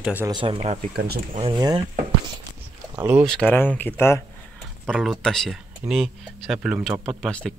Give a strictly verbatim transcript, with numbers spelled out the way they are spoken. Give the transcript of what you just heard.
Sudah selesai merapikan semuanya. Lalu sekarang kita perlu tes ya. Ini saya belum copot plastik.